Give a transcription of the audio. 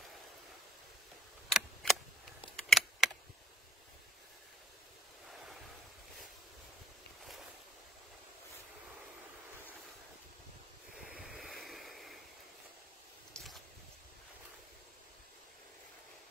(no speech)